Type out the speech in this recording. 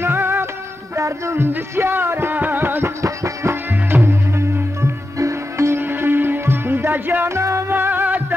دردم بسیار است. در جانم.